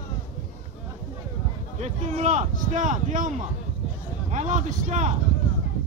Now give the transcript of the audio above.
Getdi Murad, işlə, dayanma. Əladır, işlə.